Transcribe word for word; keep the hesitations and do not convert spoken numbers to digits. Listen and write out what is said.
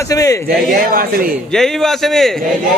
Vasavi. జై జై వాసవి. జై వాసవి. జై జై.